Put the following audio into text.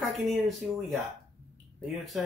Crack in here and see what we got. Are you excited?